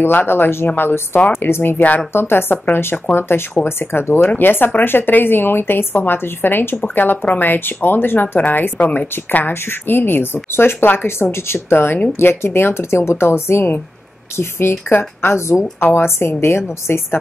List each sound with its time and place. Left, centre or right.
0.0 s a woman's voice: left
1.8 s speech: left
2.1 s a woman's voice: left